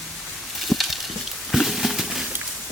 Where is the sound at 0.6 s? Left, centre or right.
Centre.